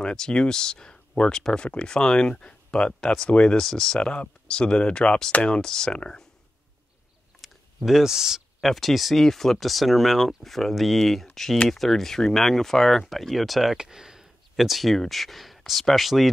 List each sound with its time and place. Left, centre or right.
0.0 s speech: centre
4.0 s speech: centre
7.4 s a sound: centre
8.6 s speech: centre